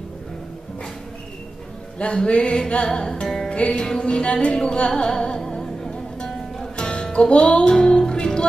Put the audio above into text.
Las velas que iluminan el lugar, como un ritual.